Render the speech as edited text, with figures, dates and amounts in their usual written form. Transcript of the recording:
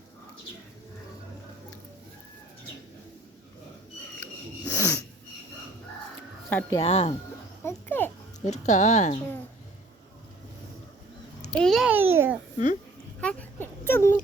சாப்பிட்டியா? இருக்கா? ம்.